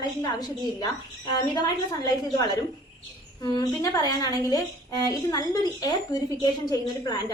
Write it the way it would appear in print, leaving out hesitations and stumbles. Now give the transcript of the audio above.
സൺലൈറ്റിന്റെ ആവശ്യത്തിനില്ല. മിതമായിട്ടുള്ള സൺലൈറ്റിൽ ഇത് വളരും. പിന്നെ പറയാനാണെങ്കിൽ ഇത് നല്ലൊരു എയർ പ്യൂരിഫിക്കേഷൻ ചെയ്യുന്ന ഒരു പ്ലാന്റ്.